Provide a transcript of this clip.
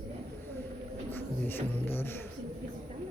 খুবই সুন্দর।